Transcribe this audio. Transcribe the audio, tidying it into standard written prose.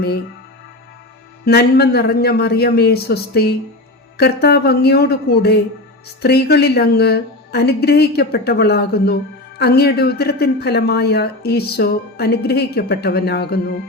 നന്മ നിറഞ്ഞ മറിയമേ സ്വസ്തി, കർത്താവ് അങ്ങയോടുകൂടെ, സ്ത്രീകളിൽ അങ്ങ് അനുഗ്രഹിക്കപ്പെട്ടവളാകുന്നു. അങ്ങയുടെ ഉദരത്തിൻ ഫലമായ ഈശോ അനുഗ്രഹിക്കപ്പെട്ടവനാകുന്നു.